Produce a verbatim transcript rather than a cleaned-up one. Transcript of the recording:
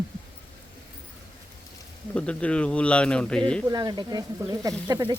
పొద్దుతిరుగుడు పువ్వులాగానే ఉంటాయి. పూలాగా డెకరేషన్ పూలు, పెద్ద పెద్ద.